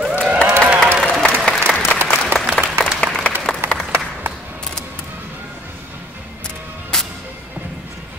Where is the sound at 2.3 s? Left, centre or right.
Right.